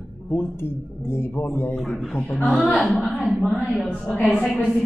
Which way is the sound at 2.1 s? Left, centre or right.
Left.